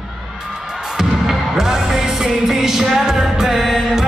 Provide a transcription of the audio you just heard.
รักในสิ่งที่ฉันนั้นเป็น